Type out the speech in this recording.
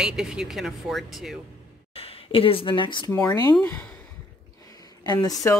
If you can afford to. It is the next morning, and the